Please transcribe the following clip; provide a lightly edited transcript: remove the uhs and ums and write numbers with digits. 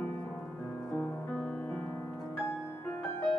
(no speech)